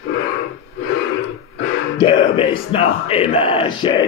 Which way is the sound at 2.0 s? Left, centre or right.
Centre.